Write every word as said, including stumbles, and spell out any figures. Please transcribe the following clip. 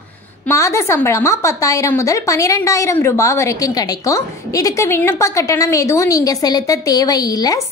மாத சம்பளமாக பத்தாயிரம் முதல் பன்னிரெண்டாயிரம் ரூபாய் வரைக்கும் கிடைக்கும். இதுக்கு விண்ணப்ப கட்டணம் எதுவும் நீங்கள் செலுத்த தேவையில்லை.